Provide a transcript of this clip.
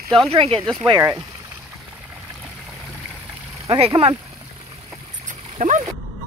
Don't drink it, just wear it. Okay, come on. Come on.